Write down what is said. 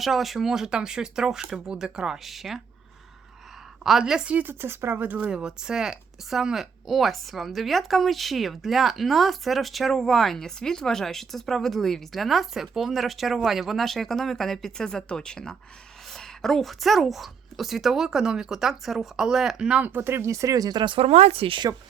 Вважала, що може там щось трошки буде краще. А для світу це справедливо. Це саме ось вам дев'ятка мечів. Для нас це розчарування. Світ вважає, що це справедливість. Для нас це повне розчарування, бо наша економіка не під це заточена. Рух — це рух у світову економіку, так, це рух, але нам потрібні серйозні трансформації, щоб